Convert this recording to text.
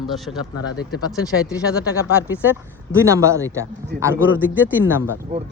দর্শক আপনারা দেখতে পাচ্ছেন 37,000 টাকা পার পিসের 2 নাম্বার এটা, আর গরুর দিক দিয়ে 3 নাম্বার।